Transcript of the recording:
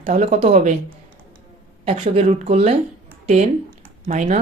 তাহলে কত হবে? 100কে রুট করলে 10 মাইনাস।